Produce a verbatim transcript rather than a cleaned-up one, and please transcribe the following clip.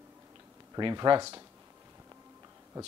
Pretty impressed. Let's